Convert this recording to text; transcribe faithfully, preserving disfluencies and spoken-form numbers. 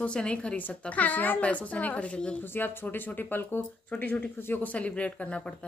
से नहीं खरीद सकता, खुशियाँ पैसों से नहीं खरीद सकते। खुशियाँ आप छोटे छोटे पल को, छोटी छोटी खुशियों को सेलिब्रेट करना पड़ता है।